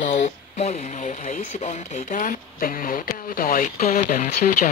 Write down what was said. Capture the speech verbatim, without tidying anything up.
露，摩連奴喺涉案期間並冇交代個人肖像。